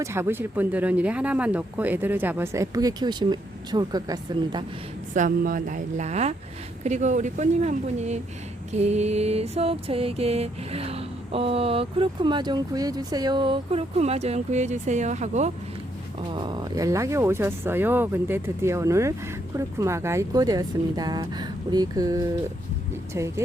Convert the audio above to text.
잡으실 분들은 이래 하나만 넣고 애들을 잡아서 예쁘게 키우시면 좋을 것 같습니다. 썸머 라일락. 그리고 우리 꽃님 한 분이 계속 저에게 쿠르쿠마 좀 구해주세요, 쿠르쿠마 좀 구해주세요 하고 연락이 오셨어요. 근데 드디어 오늘 쿠르쿠마가 입고되었습니다. 우리 저에게.